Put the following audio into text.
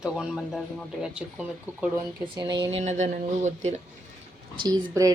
ತೊಗೊಂಡು ಬಂದಾರ ನೋಡ್ರಿ. ಆ ಚಿಕ್ಕು ಮಿಕ್ಕು ಕೊಡುವಂತ ಕೆಸಿನ ಏನೇನದ ನನಗೂ ಗೊತ್ತಿಲ್ಲ. Cheese bread.